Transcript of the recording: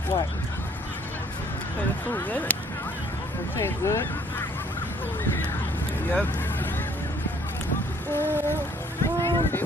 What? So the food good? It tastes good? Yep.